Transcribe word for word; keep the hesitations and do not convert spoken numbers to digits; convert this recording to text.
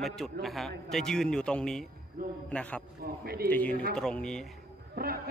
มาจุดนะฮะจะยืนอยู่ตรงนี้ นะครับ จะยืนอยู่ตรงนี้